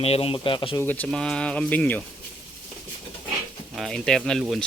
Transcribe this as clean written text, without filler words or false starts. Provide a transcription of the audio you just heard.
Mayroong magkakasugat sa mga kambing nyo, internal wounds.